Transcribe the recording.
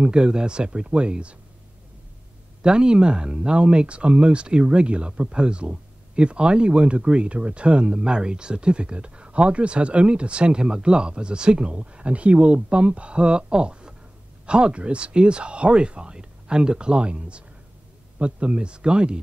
And go their separate ways. Danny Mann now makes a most irregular proposal. If Eiley won't agree to return the marriage certificate, Hardress has only to send him a glove as a signal and he will bump her off. Hardress is horrified and declines. But the misguided